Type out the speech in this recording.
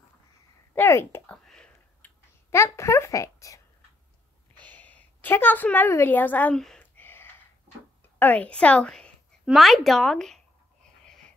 There we go. That's perfect. Check out some other videos. Alright, so my dog.